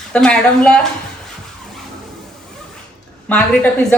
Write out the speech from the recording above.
तर मॅडमला margarita pizza.